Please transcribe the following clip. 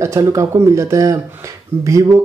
अच्छा लुक आपको मिल जाता है। वीवो।